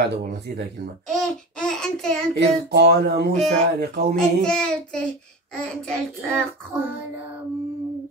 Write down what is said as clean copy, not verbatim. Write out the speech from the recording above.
بعد والله نسيت الكلمة. إيه أنت إذ قال موسى لقومه. أنت قلت قال.